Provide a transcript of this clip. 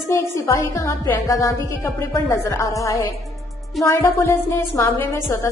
इसमें एक सिपाही का हाथ प्रियंका गांधी के कपड़े पर नजर आ रहा है। नोएडा पुलिस ने इस मामले में स्वतः।